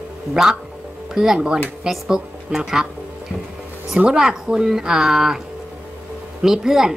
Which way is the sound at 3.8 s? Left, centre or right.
Centre.